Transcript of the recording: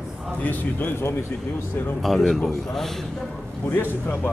Esses dois homens de Deus serão Aleluia. Responsáveis por esse trabalho.